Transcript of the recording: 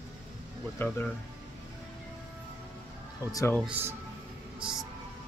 With other hotels.